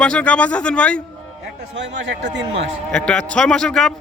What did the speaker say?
মাসের গাব আছে হাসান ভাই? একটা 6 মাস, একটা 3 মাস। একটা 6 মাসের গাব।